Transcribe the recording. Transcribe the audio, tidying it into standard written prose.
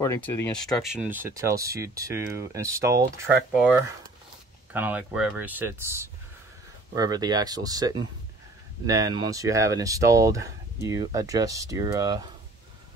According to the instructions, it tells you to install the track bar, kind of like wherever it sits, wherever the axle's sitting. And then once you have it installed, you adjust your